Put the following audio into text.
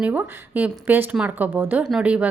ನೀವು ಈ ಪೇಸ್ಟ್ ಮಾಡ್ಕೋಬೋದು. ನೋಡಿ, ಇವಾಗ.